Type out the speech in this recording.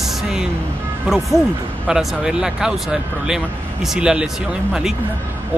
Profundo para saber la causa del problema y si la lesión es maligna.